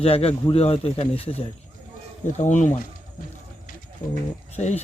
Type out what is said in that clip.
জায়গা ঘুরে হয়তো এখানে এসেছে আর কি, এটা অনুমান। তো সেই।